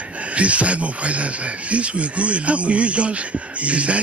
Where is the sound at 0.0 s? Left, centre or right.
Right.